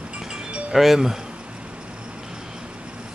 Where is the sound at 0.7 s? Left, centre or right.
Centre.